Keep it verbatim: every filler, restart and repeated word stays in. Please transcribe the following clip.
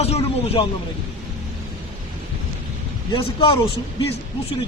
Ölüm olacağı anlamına geliyor. Yazıklar olsun. Biz bu süreci